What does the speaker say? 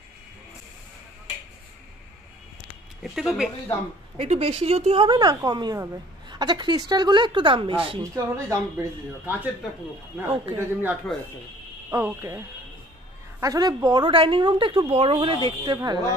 এর থেকে একটু বেশি জ্যোতি হবে না কমই হবে? আচ্ছা, ক্রিস্টালগুলো একটু দাম বেশি। ক্রিস্টাল হলেই দাম বেড়ে যাবে, কাঁচেরটা পুরো না। এটা যেমনি 18,000 টাকা। ওকে, আসলে বড় ডাইনিং রুমটা একটু বড় হলে দেখতে ভালো লাগে।